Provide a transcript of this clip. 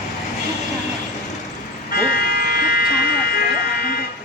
खूप छान वाटतं. खूप खूप छान वाटतंय, आनंद होतो.